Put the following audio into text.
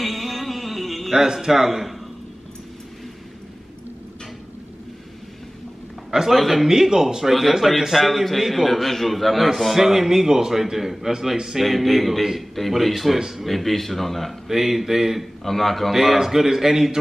That's talent. That's like the Migos right there. That's like the singing Migos. Individuals. I'm not gonna singing Migos right there. That's like singing Migos. They with a twist. They beasted on that. I'm not gonna lie. They as good as any.